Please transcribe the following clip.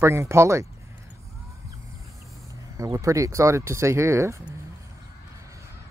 Bringing Polly. And we're pretty excited to see her.